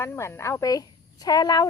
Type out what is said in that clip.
มันเหมือนเอาไปแช่เหล้า